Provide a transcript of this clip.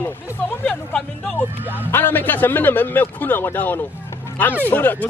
Ana meka sɛ me na mɛku na wɔda hɔ no. I'm so.